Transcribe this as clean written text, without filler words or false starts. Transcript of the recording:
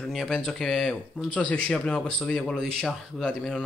Io penso che, non so se uscirà prima questo video, quello di Shah, scusatemi, non